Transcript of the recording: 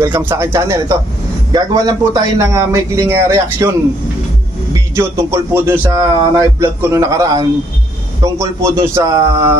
Welcome sa aking channel. Ito, gagawa lang po tayo ng maikling reaction video tungkol po dun sa na-vlog ko noong nakaraan, tungkol po dun sa